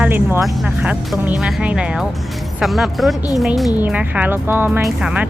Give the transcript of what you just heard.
Lane Watch นะคะ ตรงนี้มาให้แล้วสำหรับรุ่น E ไม่มีนะคะ แล้วก็ไม่สามารถ